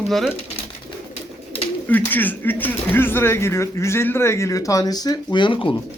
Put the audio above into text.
Bunları 300, 300, 100 liraya geliyor, 150 liraya geliyor tanesi, uyanık olun.